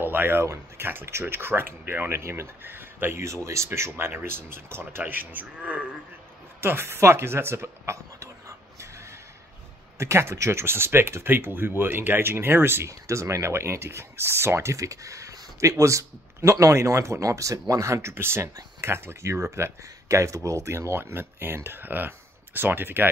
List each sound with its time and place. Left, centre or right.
0.0 s speech: right
6.6 s a sound: right
9.9 s speech: right
13.0 s speech: right